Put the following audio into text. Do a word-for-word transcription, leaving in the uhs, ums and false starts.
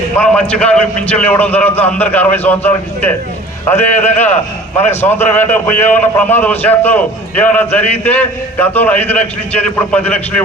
మన మత్స్యకారులకు పింఛన్లు ఇవ్వడం జరుగుతుంది, అందరికి అరవై సంవత్సరాలకు ఇస్తే. అదేవిధంగా మనకి సముద్ర వేట పోయి ఏమైనా ప్రమాదవశాత్తు ఏమైనా జరిగితే గతంలో ఐదు లక్షలు ఇచ్చేది ఇప్పుడు పది లక్షలు.